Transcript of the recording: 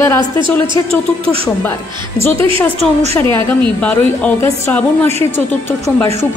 এবার আসতে চলেছে চতুর্থ সোমবার। জ্যোতিষশাস্ত্র অনুসারে আগামী 12ই অগস্ট শ্রাবণ মাসের চতুর্থ সোমবার শুভ্র।